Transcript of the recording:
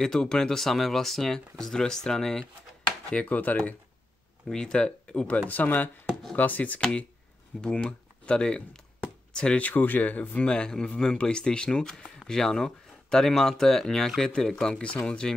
Je to úplně to samé vlastně z druhé strany, jako tady. Vidíte, úplně to samé, klasický, boom, tady CDčko už je v mém PlayStationu, že ano. Tady máte nějaké ty reklamky samozřejmě.